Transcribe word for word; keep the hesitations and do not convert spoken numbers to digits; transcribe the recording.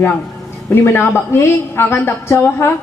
Uni mana bakni agan dapjawaha.